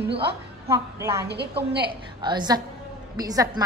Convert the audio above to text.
Nữa, hoặc là những cái công nghệ bị giật.